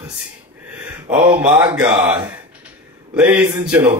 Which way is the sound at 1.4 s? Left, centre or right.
Centre.